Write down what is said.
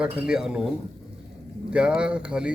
खाली आणून त्याखाली.